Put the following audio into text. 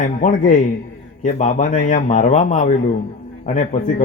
એમ પણ કહે કે બાબાને અહીંયા મારવામાં આવેલું અને પછી.